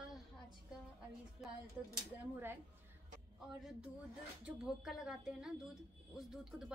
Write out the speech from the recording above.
आज का अभी फ़िलहाल तो दूध गर्म हो रहा है और दूध जो भोग का लगाते हैं ना दूध, उस दूध को दोबारा।